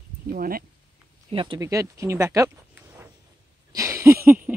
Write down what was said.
You want it? You have to be good. Can you back up?